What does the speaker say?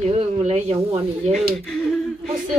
Nhớ lấy giống我你nhớ.